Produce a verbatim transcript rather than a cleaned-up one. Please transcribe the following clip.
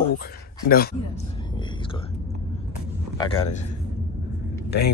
No. Yeah, he's going. I got it. Dang.